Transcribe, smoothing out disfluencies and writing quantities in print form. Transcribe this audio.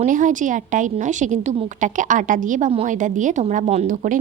মনে হয় যে এয়ারটাইট নয়, সে কিন্তু মুখটাকে আটা দিয়ে বা ময়দা দিয়ে তোমরা বন্ধ করে।